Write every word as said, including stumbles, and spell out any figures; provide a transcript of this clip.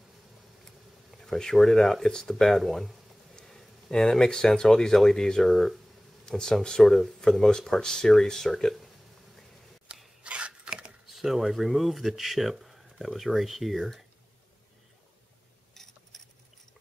If I short it out, it's the bad one. And it makes sense. All these L E Ds are in some sort of, for the most part, series circuit. So I've removed the chip that was right here.